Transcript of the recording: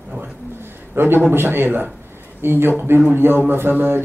Lalu dia pun bersyair lah. In yuqbilul yawma fama.